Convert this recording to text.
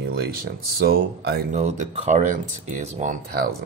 So I know the current is 1000.